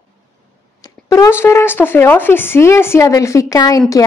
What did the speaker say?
Πρόσφεραν στο Θεό θυσίες οι αδελφοί Κάιν και